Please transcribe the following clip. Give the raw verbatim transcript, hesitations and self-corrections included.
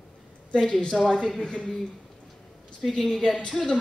Thank you. So I think we can be speaking again to the